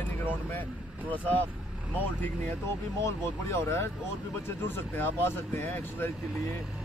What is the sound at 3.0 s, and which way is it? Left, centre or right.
Speech, left.